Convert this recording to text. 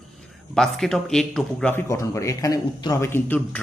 Basket of egg topography গঠন করে। এখানে উত্তর হবে কিন্তু।